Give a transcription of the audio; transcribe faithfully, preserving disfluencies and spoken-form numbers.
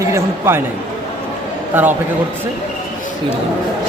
Ticket এখন পায় নাই, তারা অপেক্ষা করতেছে টিকিটের জন্য।